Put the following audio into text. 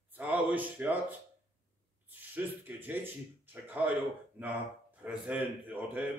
Cały świat, wszystkie dzieci czekają na prezenty ode